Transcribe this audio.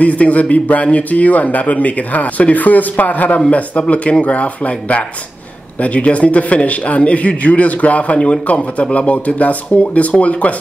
These things would be brand new to you and that would make it hard. So the first part had a messed up looking graph like that, that you just need to finish. And if you drew this graph and you weren't comfortable about it, this whole question.